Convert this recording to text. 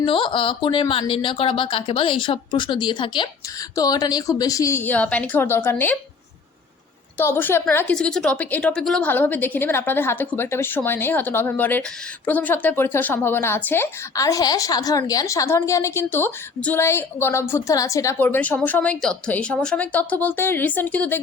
কোণের মান নির্ণয় করা বা কাকে বলে, এইসব প্রশ্ন দিয়ে থাকে। তো এটা নিয়ে খুব বেশি প্যানিক হওয়ার দরকার নেই। তো অবশ্যই আপনারা কিছু কিছু টপিক, এই টপিকগুলো ভালোভাবে দেখে নেবেন। আপনাদের হাতে খুব একটা বেশি সময় নেই, হয়তো নভেম্বরের প্রথম সপ্তাহে পরীক্ষার সম্ভাবনা আছে। আর হ্যাঁ, সাধারণ জ্ঞানে কিন্তু জুলাই গণঅভ্যুত্থান আছে, এটা পড়বেন। সমসাময়িক তথ্য, এই সমসাময়িক তথ্য বলতে রিসেন্ট কিন্তু দেখবেন।